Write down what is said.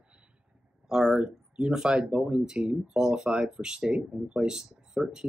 Our unified bowling team qualified for state and placed 13th.